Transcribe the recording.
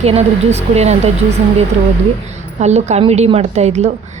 ಏನಾದರೂ ಜ್ಯೂಸ್ ಕುಡಿಯೋಣ ಅಂತ ಜ್ಯೂಸ್ ಅಂಗಡಿ ಹತ್ರ ಹೋದ್ವಿ. ಅಲ್ಲೂ ಕಾಮಿಡಿ ಮಾಡ್ತಾಯಿದ್ಲು.